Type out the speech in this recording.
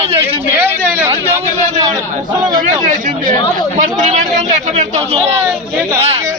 చేసింది. నువ్వే చేసింది. మరి త్రివేణి ఎట్లా పెడతావు నువ్వు?